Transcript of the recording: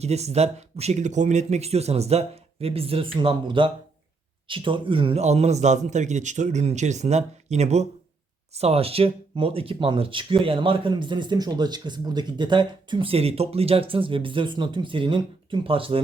Ki de sizler bu şekilde kombin etmek istiyorsanız da ve bizlere sunulan burada Cheetor ürününü almanız lazım. Tabii ki de Cheetor ürünün içerisinden yine bu savaşçı mod ekipmanları çıkıyor. Yani markanın bizden istemiş olduğu açıkçası buradaki detay, tüm seriyi toplayacaksınız ve bizlere sunulan tüm serinin tüm parçalarını.